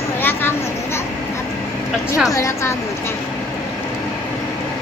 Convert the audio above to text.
थोड़ा काम होता था, अब अच्छा। थोड़ा काम होता है।